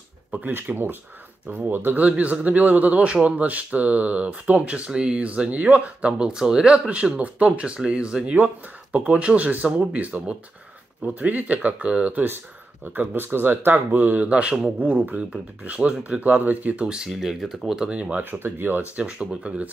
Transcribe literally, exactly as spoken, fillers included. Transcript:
По кличке Мурз. Вот. Загнобила его до того, что он, значит, в том числе и из-за нее, там был целый ряд причин, но в том числе и из-за нее покончил жизнь самоубийством. Вот, вот видите, как, то есть, как бы сказать, так бы нашему гуру при, при, пришлось бы прикладывать какие-то усилия, где-то кого-то нанимать, что-то делать, с тем, чтобы, как говорится,